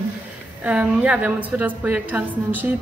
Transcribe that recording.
Ja, wir haben uns für das Projekt Tanzen entschieden.